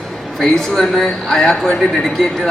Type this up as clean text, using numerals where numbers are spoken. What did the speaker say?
Face തന്നെ അയാൾക്ക് വേണ്ടി ഡെഡിക്കേറ്റ്.